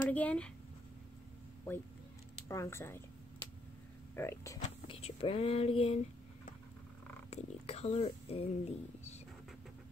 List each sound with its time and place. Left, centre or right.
0.1 s speech: centre
2.4 s speech: centre
4.1 s speech: centre
7.2 s speech: left